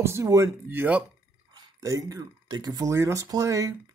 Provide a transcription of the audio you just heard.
Went, yep. Thank you for letting us play.